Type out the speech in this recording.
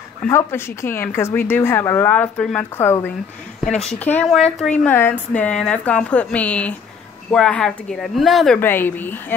I'm hoping she can, because we do have a lot of 3-month clothing. And if she can't wear 3 months, then that's going to put me where I have to get another baby.